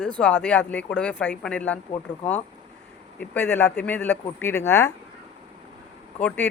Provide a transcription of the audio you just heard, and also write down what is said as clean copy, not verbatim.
So அதையும் அதிலே கூடவே ஃப்ரை பண்ணிடலான்னு போட்டிருக்கோம். இப்போ இது எல்லாத்தையுமே இதில் கொட்டிடுங்க. கொட்டி.